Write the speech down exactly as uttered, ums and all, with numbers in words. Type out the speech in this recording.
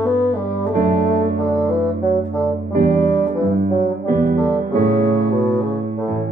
(no speech)